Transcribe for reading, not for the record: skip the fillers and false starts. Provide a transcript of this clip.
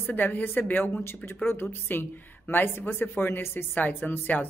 Você deve receber algum tipo de produto, sim. Mas se você for nesses sites anunciados